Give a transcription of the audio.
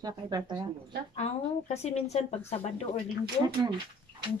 Kakaiba pala. Ah, kasi minsan pag Sabado or Linggo, hindi.